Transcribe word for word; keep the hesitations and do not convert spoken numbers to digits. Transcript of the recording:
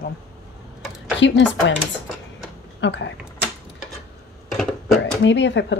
Cuteness wins. Okay. All right, maybe if I put